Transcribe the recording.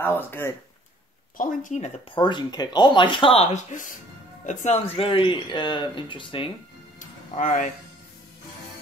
That was good. Palutena, the purging kick. Oh my gosh! That sounds very interesting. Alright.